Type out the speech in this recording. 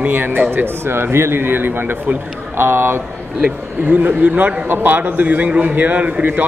And it's really, really wonderful. Like you're not a part of the viewing room here. Could you talk?